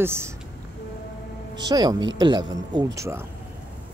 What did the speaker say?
Is Xiaomi 11 Ultra.